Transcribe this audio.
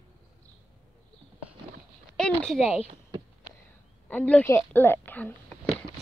In today. And look.